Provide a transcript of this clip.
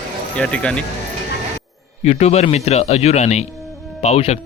या ठिकाणी. यूट्यूबर मित्र अजुराने पाहू शकता.